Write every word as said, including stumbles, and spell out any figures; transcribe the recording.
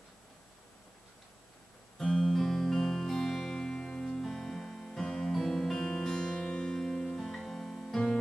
(no speech)